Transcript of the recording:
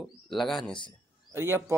लगाने से। और यह।